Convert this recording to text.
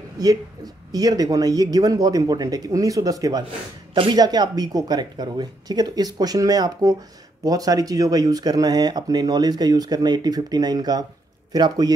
ये ईयर देखो ना, ये गिवन बहुत इंपॉर्टेंट है कि 1910 के बाद, तभी जाके आप बी को करेक्ट करोगे, ठीक है। तो इस क्वेश्चन में आपको बहुत सारी चीज़ों का यूज़ करना है, अपने नॉलेज का यूज़ करना है 1859 का, फिर आपको ये।